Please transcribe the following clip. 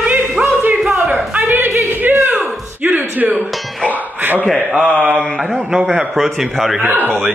I need protein powder. I need to get huge. You do too. Okay, I don't know if I have protein powder here, Coley.